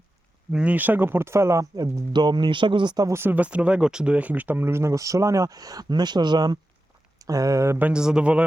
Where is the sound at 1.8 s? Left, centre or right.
Right.